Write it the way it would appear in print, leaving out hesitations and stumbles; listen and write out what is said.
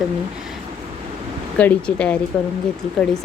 मी कढीची तयारी करून घेतली. कढी.